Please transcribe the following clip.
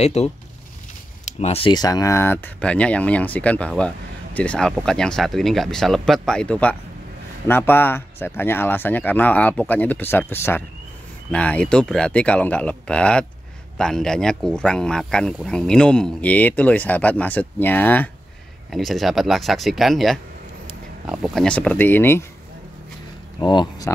Itu masih sangat banyak yang menyaksikan bahwa jenis alpukat yang satu ini nggak bisa lebat Pak itu Pak. Kenapa? Saya tanya alasannya karena alpukatnya itu besar-besar. Nah itu berarti kalau nggak lebat tandanya kurang makan, kurang minum gitu loh sahabat maksudnya. Nah, ini bisa sahabat saksikan ya, alpukatnya seperti ini. Oh,